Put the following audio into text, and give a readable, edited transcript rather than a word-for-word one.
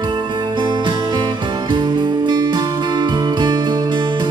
(no speech)